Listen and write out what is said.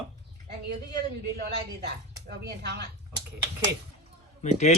အဲငရုတ်သီးကြက်သွန်ဖြူလေးလှော်လိုက်သေးတာလှော်ပြီးရင်ထောင်းလိုက်။ Okay. မေတဲ။